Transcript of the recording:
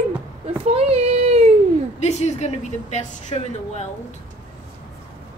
I'm flying! This is going to be the best show in the world.